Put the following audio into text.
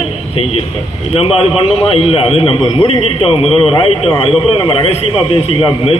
செஞ்சிருப்பார். நம்ம அது பண்ணுமா? இல்லை, அது நம்ம முடிஞ்சிட்டோம், முதல்வர் ஆகிட்டோம், அதுக்கப்புறம் நம்ம ரகசியமாக பேசிக்கலாம்.